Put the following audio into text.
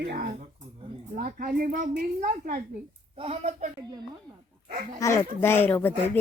લાખાની બહુ બિલ ન થતી. હાલો તો દાયરો બધો.